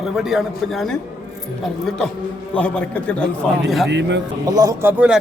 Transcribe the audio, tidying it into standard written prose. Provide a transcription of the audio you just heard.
മറുപടിയാണ് ഇപ്പം ഞാൻ പറഞ്ഞത് കേട്ടോ. അള്ളാഹു ബർക്കത്തിന്റെ അൽ ഫാത്തിഹ. അള്ളാഹു കബൂലാ.